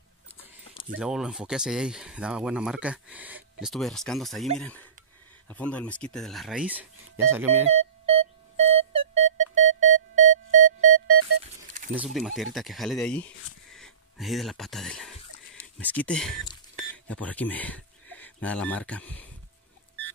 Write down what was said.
Y luego lo enfoqué hacia allá y daba buena marca. Le estuve rascando hasta allí, miren. Al fondo del mezquite de la raíz. Ya salió, miren. En esa última tierrita que jalé de allí. Ahí de la pata del mezquite. Ya por aquí me da la marca.